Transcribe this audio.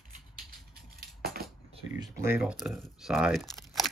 So use the blade off the side.